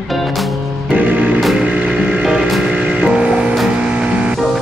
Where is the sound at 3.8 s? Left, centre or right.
Right.